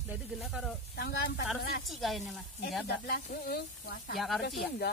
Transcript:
Jadi gena karo tanggal 14. Karo siji kayaknya mah. 13. Puasa. Ya karo ya.